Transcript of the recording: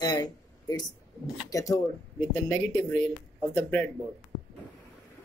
And its cathode with the negative rail of the breadboard.